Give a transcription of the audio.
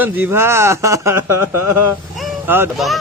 জিভা।